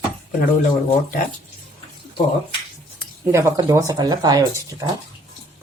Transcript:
இப்போ நடுவில் ஒரு ஓட்டை. இப்போது இந்த பக்கம் தோசைக்கல்ல காய வச்சுட்ருக்கேன்.